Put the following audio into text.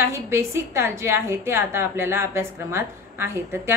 काही बेसिक ताल जे आहे ते आता आपल्याला अभ्यासक्रमात आहे. तर त्या